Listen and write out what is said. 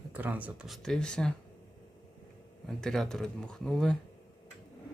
Екран запустився. Вентилятори дмухнули.